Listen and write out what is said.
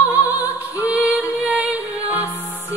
Occhi miei.